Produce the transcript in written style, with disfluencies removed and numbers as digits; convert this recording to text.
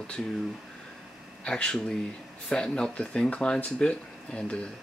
To actually fatten up the thin clients a bit and to